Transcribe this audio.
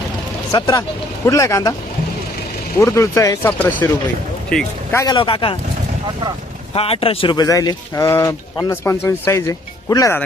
17. कुठला आहे कांदा? उर्दूळचा आहे, 1700 रुपये. ठीक. काय गेला हो काका? हा 1800 रुपये जाईल. 50-55 साईज आहे. कुठला आहे दादा?